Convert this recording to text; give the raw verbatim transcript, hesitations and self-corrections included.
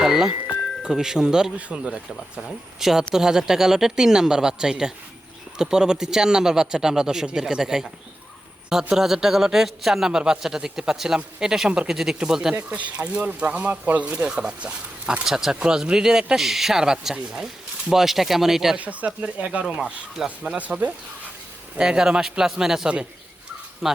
আল্লাহ, খুবই সুন্দর। খুবই সুন্দর একটা বাচ্চা ভাই। চুয়াত্তর হাজার টাকা লটের তিন নাম্বার বাচ্চা এটা। তো পরবর্তী চার নাম্বার বাচ্চাটা আমরা দর্শকদেরকে দেখাই। চুয়াত্তর হাজার টাকা লটের চার নাম্বার বাচ্চাটা দেখতে পাচ্ছিলাম, এটা সম্পর্কে যদি একটু বলতেন। এটা একটা শাহিওয়াল ব্রাহ্মা ক্রসব্রিডের একটা বাচ্চা। আচ্ছা আচ্ছা, ক্রস ব্রিডের একটা ষাঁড় বাচ্চা। জি ভাই। বয়সটা কেমন এটার? বয়স হচ্ছে আপনার এগারো মাস প্লাস মাইনাস হবে। এগারো মাস প্লাস মাইনাস হবে।